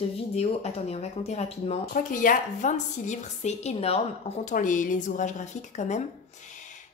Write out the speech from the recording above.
Vidéo. Attendez, on va compter rapidement. Je crois qu'il y a 26 livres, c'est énorme, en comptant les ouvrages graphiques quand même.